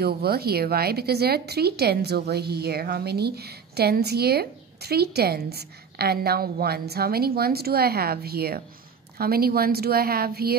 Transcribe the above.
Over here. Why? Because there are 3 tens over here. How many tens here? 3 tens. And now ones. How many ones do I have here? How many ones do I have here?